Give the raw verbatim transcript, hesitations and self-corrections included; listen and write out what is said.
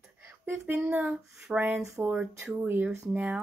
We've been a friend for two years now.